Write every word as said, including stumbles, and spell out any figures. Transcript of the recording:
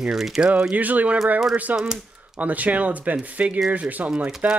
Here we go. Usually whenever I order something on the channel, it's been figures or something like that.